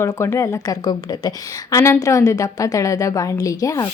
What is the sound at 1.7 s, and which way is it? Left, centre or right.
Speech, left.